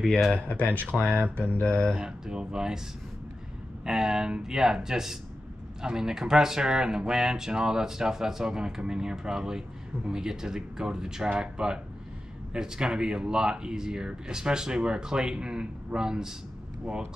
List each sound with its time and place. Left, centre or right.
0.3 s speech: left
0.9 s speech: centre
1.6 s speech: left
2.0 s speech: centre
3.8 s speech: centre